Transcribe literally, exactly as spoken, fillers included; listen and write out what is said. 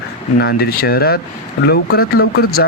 नांदेड शहरात लवकरात लवकर जा.